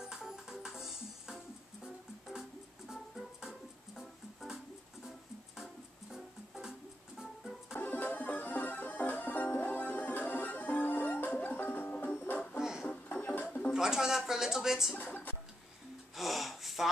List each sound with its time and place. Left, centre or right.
0.0 s music: centre
2.9 s music: centre
6.1 s music: centre
7.7 s music: left
12.5 s music: centre
12.8 s music: centre
13.7 s speech: centre
15.0 s a sound: left
16.2 s gasp: centre